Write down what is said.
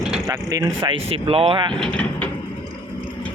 ตักดินใส่10 ล้อฮะ